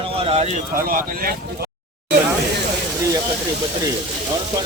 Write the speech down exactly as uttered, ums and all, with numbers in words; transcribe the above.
વાર હરીફ. હાલો આગળ લે. ત્રીસ, એકત્રીસ, બત્રીસ, ત્રણસો.